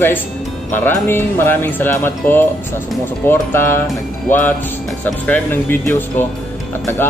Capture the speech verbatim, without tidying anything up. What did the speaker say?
Guys, maraming maraming salamat po sa sumusuporta, nag-watch, nag-subscribe ng videos ko at nag